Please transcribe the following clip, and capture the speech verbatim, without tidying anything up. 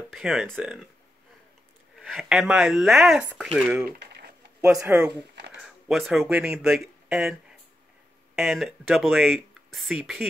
Appearance in. And my last clue was her was her winning the N N double A C P.